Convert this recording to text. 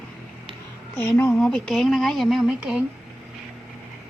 แต่น้องเอาไปแกงนะคะ ยายแมวไม่แกง